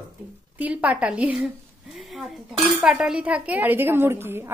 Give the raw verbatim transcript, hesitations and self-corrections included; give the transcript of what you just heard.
তিল পাটালি, তিল পাটালি থাকে। আর এদিকে মুরগি।